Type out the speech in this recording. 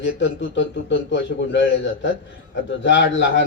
तंतू तंतू तंतू असे गुंडाळले जातात. आता जाड लहान.